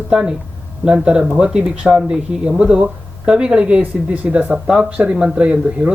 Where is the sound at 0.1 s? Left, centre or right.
Centre.